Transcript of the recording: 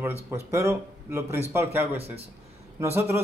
Después, pero lo principal que hago es eso. Nosotros.